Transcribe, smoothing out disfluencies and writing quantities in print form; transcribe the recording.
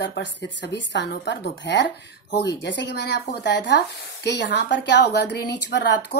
पर स्थित सभी स्थानों पर दोपहर होगी। जैसे कि मैंने आपको बताया था कि यहाँ पर क्या होगा, ग्रीनिच पर रात को।